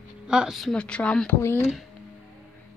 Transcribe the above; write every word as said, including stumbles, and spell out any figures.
That's my trampoline.